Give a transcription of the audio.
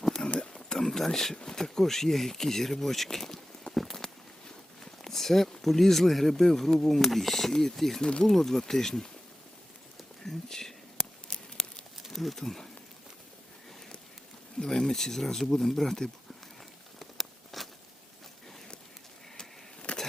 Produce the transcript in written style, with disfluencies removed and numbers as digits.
Але там далі також є якісь грибочки. Це полізли гриби в грубому лісі. І їх не було 2 тижні. Тут он. Давай ми ці зразу будемо брати.